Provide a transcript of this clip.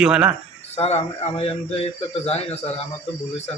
হয় না? স্যার, আমি তো একটা জানি না স্যার, আমার তো ভুল হয়েছে।